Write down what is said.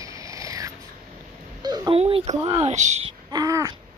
Oh my gosh. Ah.